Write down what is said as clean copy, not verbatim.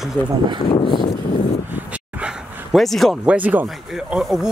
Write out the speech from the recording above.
Where's he gone? Where's he gone? Mate, I